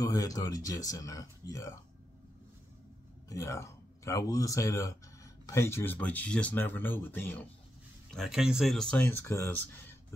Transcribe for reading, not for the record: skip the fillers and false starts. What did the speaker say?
Go ahead and throw the Jets in there. Yeah. Yeah. I would say the Patriots, but you just never know with them. I can't say the Saints because the